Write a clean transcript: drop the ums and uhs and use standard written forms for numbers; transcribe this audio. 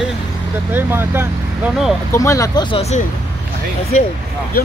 Despedimos acá. No, no, ¿cómo es la cosa? Así. Así es. Yo